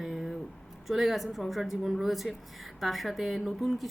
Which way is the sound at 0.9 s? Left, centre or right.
Centre.